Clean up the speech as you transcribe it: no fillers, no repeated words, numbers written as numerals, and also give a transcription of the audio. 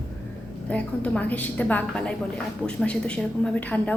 তো এখন তো মাঘের শীতে বাঘ পালাই বলে, আর পৌষ মাসে তো সেরকমভাবে ঠান্ডাও।